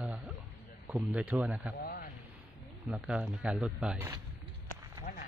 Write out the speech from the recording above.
คลุมโดยทั่วนะครับ แล้วก็มีการลดใบ